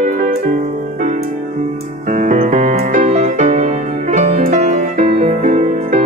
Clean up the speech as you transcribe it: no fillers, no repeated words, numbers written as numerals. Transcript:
(no speech)